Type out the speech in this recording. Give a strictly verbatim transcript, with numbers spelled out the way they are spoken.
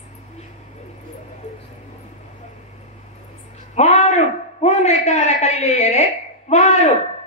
வாரும் புதுமைக்கார கலிலேயரே, வாரும்.